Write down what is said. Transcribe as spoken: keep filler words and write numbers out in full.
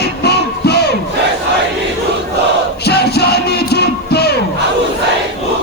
মুগ্ধ, শেষ হয়নি যুদ্ধ।